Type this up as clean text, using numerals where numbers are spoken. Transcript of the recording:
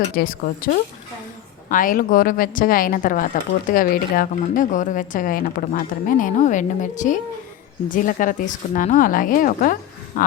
Use చేసుకోవచ్చు. Oil గోరువెచ్చగా అయిన తర్వాత, పూర్తిగా వేడి కాకముందే గోరువెచ్చగా అయినప్పుడు మాత్రమే నేను ఎండుమిర్చి, జీలకర్ర తీసుకున్నాను. అలాగే ఒక